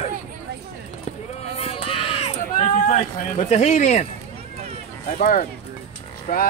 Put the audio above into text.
Keep your face, man. Put the heat in. Hey, Bird. Stride.